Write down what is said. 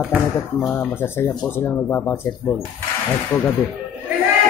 Bata na ito, masasaya po silang nagbabasketball. Kahit po gabi.